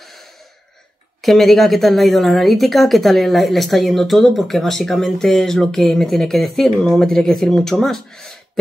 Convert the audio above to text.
Que me diga qué tal le ha ido la analítica, qué tal le está yendo todo, porque básicamente es lo que me tiene que decir, no me tiene que decir mucho más.